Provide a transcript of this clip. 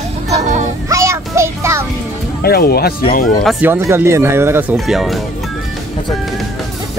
他要配到你。哎呀，我他喜欢我。他喜欢这个链，还有那个手表啊。他在。